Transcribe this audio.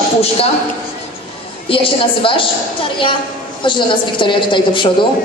Puszka. Jak się nazywasz? Wiktoria. Chodź do nas, Wiktoria, tutaj do przodu.